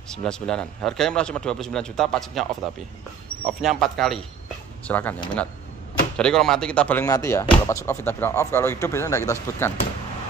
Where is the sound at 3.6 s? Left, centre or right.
Centre.